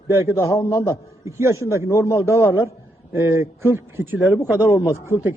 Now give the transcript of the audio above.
Belki daha ondan da 2 yaşındaki normal davarlar kıl keçileri bu kadar olmaz. Kıl.